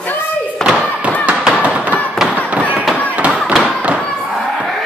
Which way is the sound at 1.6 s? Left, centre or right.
Right.